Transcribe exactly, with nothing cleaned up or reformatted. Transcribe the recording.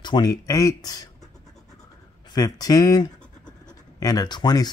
twenty-eight, fifteen, and a twenty-seven.